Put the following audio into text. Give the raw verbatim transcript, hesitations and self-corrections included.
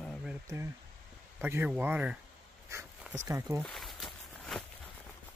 Uh, right up there. I can hear water. That's kinda cool.